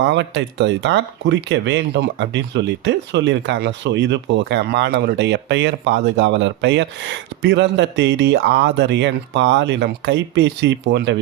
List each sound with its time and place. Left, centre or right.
0.0 s speech: right